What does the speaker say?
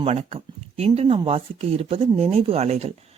வணக்கம். இன்று நாம் வாசிக்க இருப்பது நினைவு அலைகள்.